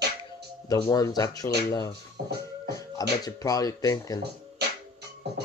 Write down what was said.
The ones I truly love. I bet you're probably thinking.